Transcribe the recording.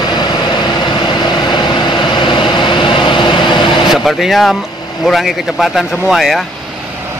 Sepertinya mengurangi kecepatan semua ya.